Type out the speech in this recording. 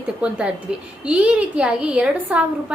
ತೆಕ್ಕೊಂತಾ ಇರ್ತೀವಿ. ಈ ರೀತಿಯಾಗಿ 2000 ರೂಪಾಯಿ.